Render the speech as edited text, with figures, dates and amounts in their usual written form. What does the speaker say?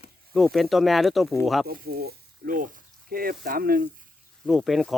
ลูกเป็นตัวแม่หรือตัวผู้ครับ ตัวผู้ลูกKF31 ลูกเป็นข